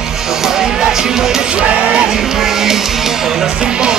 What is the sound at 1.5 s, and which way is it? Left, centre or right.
Speech, right.